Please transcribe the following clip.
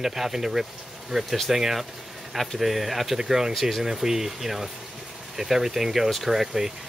End up having to rip this thing out after the growing season if we, you know, if everything goes correctly.